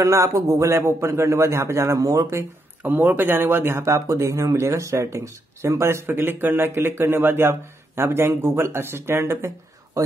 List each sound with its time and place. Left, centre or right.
0.0 s speech: right
2.8 s speech: right